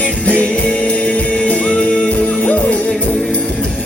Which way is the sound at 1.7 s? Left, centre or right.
Left.